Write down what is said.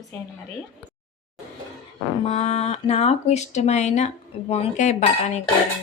చూసేయండి మరి. నాకు ఇష్టమైన వంకాయ బఠానీ కూర.